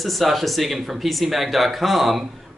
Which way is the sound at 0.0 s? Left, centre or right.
Centre.